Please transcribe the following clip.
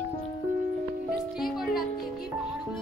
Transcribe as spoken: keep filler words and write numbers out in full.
Stay করে রাত্রি এই পাহাড়গুলো।